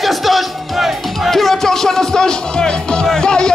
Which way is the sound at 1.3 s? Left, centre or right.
Centre.